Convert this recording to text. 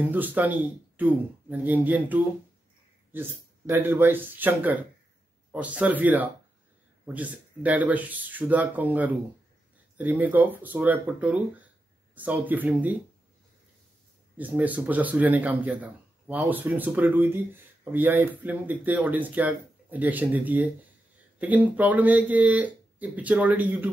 हिंदुस्तानी 2 यानी कि Indian 2 जिस डायरेक्टेड बाय शंकर और Sarfira which is directed by Sudha Kongara, remake of Soorarai Pottru south की फिल्म थी जिसमें सुपरस्टार सूर्या ने काम किया था। वहाँ उस फिल्म सुपरहिट हुई थी। अब यहाँ ये फिल्म देखते हैं ऑडियंस क्या रिएक्शन देती है। लेकिन प्रॉब्लम है कि ये पिक्चर ऑलरेडी यूट्यूब।